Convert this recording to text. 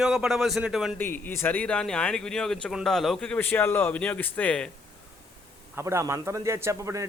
వినియోగపడవలసినటువంటి ఈ శరీరాన్ని ఆయనకు వినియోగించకుండా లౌకిక విషయాల్లో వినియోగిస్తే అప్పుడు ఆ మంత్రం చేత చెప్పబడిన.